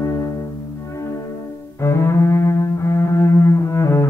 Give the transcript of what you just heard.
(no speech)